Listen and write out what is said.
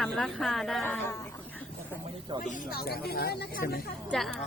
ามราคาได้ จะ